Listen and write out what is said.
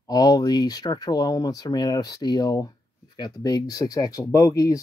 All the structural elements are made out of steel. We've got the big 6-axle bogies.